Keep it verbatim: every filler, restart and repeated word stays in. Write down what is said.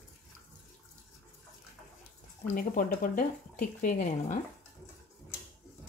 දැන් මේක පොඩ පොඩ තික් වෙගෙන යනවා.